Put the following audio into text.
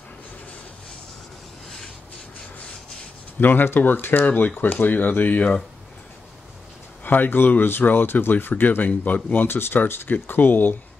You don't have to work terribly quickly. The Higlue is relatively forgiving, but once it starts to get cool,